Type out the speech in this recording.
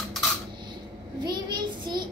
We will see.